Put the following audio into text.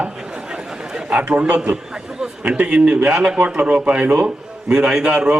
అట్లా ఉండొద్దు. అంటే ఇన్ని వేల కోట్ల రూపాయలు మీరు 5-6.